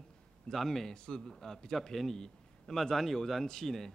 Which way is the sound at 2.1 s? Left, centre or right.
Left.